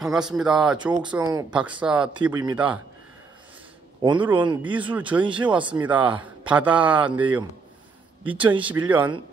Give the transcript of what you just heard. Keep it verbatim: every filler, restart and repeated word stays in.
반갑습니다. 조옥성 박사 티비입니다. 오늘은 미술 전시에 왔습니다. 바다 내음 이천이십일 년.